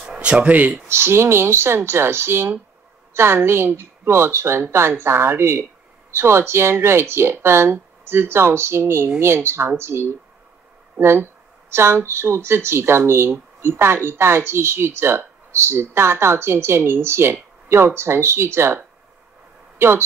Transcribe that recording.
小佩。习名胜者心，暂令若存断杂虑，错间锐解纷，资众心明念长吉。能张住自己的名，一代一代继续着，使大道渐渐明显，又承续着。又。